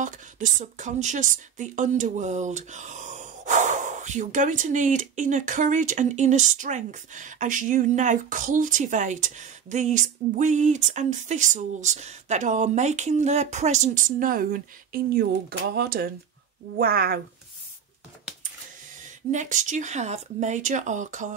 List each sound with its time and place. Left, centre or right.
0.0 s a woman's voice: right
19.3 s a woman's voice: right